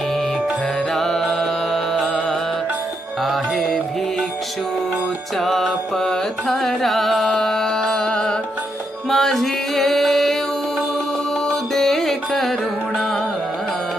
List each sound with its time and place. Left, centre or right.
0.9 s music: centre
3.2 s music: centre
5.4 s carnatic music: centre
9.0 s music: centre
11.4 s music: centre